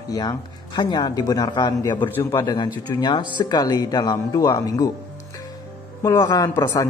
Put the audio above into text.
Yang hanya dibenarkan dia berjumpa dengan cucunya sekali dalam 2 minggu. Meluahkan perasaan.